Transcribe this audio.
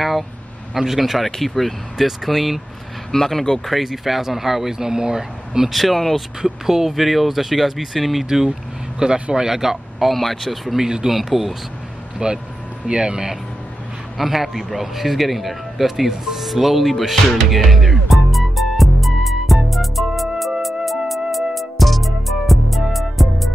Now, I'm just gonna try to keep her this clean. I'm not gonna go crazy fast on highways no more. I'm gonna chill on those pull videos that you guys be seeing me do, because I feel like I got all my chips for me just doing pulls. But yeah, man, I'm happy, bro. She's getting there. Dusty's slowly but surely getting there.